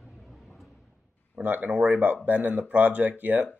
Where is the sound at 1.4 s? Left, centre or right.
Right.